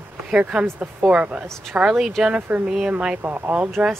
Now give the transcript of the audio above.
Here comes the four of us. Charlie, Jennifer, me, and Michael, all dressed.